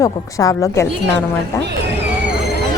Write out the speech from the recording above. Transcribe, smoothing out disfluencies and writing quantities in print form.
ఒక్కొక్క షాప్లోకి వెళ్తున్నాం అనమాట.